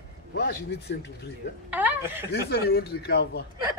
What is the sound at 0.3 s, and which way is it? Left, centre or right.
Speech, left.